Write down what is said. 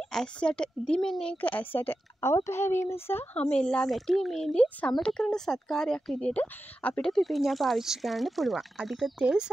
ඇස් යට ඉදිමෙන එක, ඇස් යට අවපැහැවීම සහ හම එල්ලා වැටීමේදී සමට කරන සත්කාරයක් විදියට අපිට පිපිඤ්ඤා පාවිච්චි කරන්න පුළුවන්. අධික තෙල්.